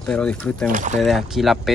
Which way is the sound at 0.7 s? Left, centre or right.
Right.